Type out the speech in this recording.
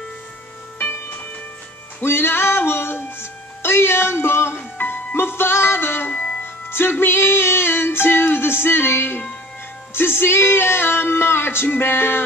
When I was a young boy, my father took me into the city to see a marching band.